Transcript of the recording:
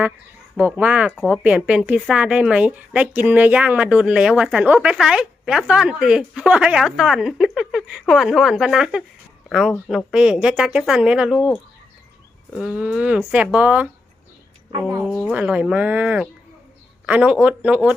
บอกว่าขอเปลี่ยนเป็นพิซซ่าได้ไหม ได้กินเนื้อย่างมาดนแล้วว่าสันโอ้ไปใส่ไปเอาซ่อนติ ไปเอาซ่อน ห่อนห่อนพะนะ เอาน้องเป้อย่าจักจังสันไหมล่ะลูก แซ่บบ่ โอ้อร่อยมาก อ่ะน้องโอ๊ตน้องโอ๊ต